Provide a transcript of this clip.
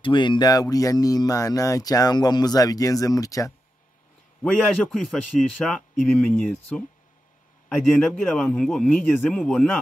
Wenda buriya ni Imana cyangwa muzabigenze mutya. We yaje kwifashisha ibimenyetso, agenda abwira abantu ngo mwigeze mubona.